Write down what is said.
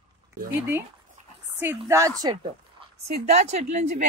ఇది సిద్ధా చెట్టు. సిద్ధా చెట్టు నుంచి.